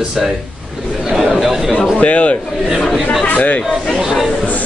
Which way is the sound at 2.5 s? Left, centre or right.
Centre.